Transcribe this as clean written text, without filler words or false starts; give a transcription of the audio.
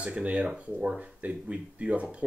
And they had a pour. You have a pour.